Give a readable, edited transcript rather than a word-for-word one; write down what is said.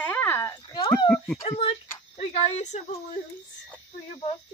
Back. No, and look, we got you some balloons for your birthday.